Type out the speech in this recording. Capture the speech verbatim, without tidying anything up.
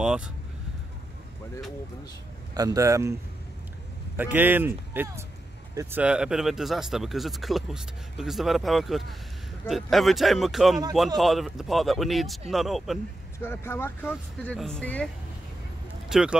Mart. When it opens. And um, again, it it's a, a bit of a disaster because it's closed because they've had a power cut. The, every time we come, one part of the part that we need's not open. It's got a power cut, they didn't oh. see it. Two o'clock.